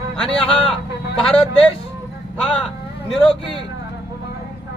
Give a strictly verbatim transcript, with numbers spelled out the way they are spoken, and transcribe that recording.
आणि हा भारत देश हा निरोगी.